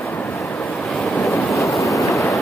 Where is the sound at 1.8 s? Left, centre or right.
Left.